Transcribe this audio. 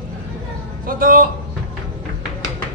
Satu.